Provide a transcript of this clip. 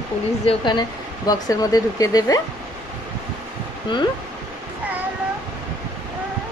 Police যে ওখানে বক্সের মধ্যে ঢুকে দেবে। হুম।